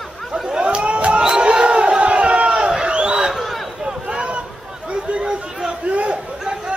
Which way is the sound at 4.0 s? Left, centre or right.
Right.